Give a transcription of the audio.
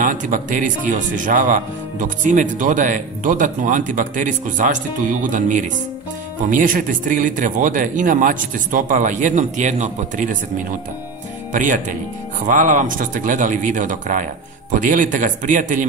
Antibakterijski i osvježava, dok cimet dodaje dodatnu antibakterijsku zaštitu i ugodan miris. Pomiješajte s 3 litre vode i namačite stopala jednom tjedno po 30 minuta. Prijatelji, hvala vam što ste gledali video do kraja. Podijelite ga s prijateljima.